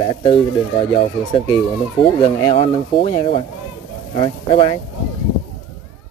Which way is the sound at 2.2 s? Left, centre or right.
Left.